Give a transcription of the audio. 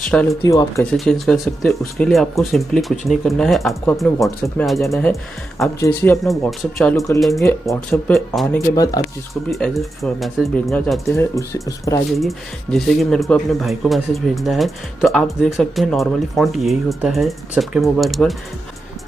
Style होती है वो आप कैसे चेंज कर सकते हैं। उसके लिए आपको सिंपली कुछ नहीं करना है, आपको अपने व्हाट्सएप में आ जाना है। आप जैसे ही अपना व्हाट्सएप चालू कर लेंगे, व्हाट्सएप पे आने के बाद आप जिसको भी as a message भेजना चाहते हैं उस पर आ जाइए। जैसे कि मेरे को अपने भाई को मैसेज भेजना है तो आप देख सकते हैं नॉर्मली फ़ॉन्ट यही होता है सबके मोबाइल पर।